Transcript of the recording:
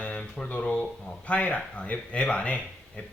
폴더로 파일 앱 안에.